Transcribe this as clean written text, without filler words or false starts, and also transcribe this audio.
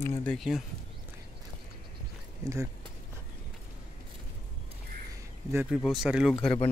देखिए इधर भी बहुत सारे लोग घर बना।